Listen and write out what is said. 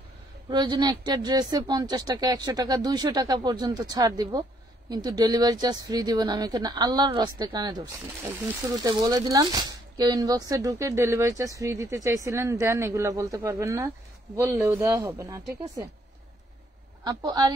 প্রয়োজনে একটা ড্রেসে 50 টাকা, 100 টাকা, 200 টাকা পর্যন্ত ছাড় দিব, কিন্তু delivery charge free দিব না। আমি এখানে আল্লাহর রাস্তায় কানে ধরছি, একদম শুরুতে বলে দিলাম। কেউ ইনবক্সে ঢুকে delivery charge free দিতে চাইছিলেন, দেন, এগুলা বলতে পারবেন না, বললেও দেওয়া হবে না, ঠিক আছে আপু। আর।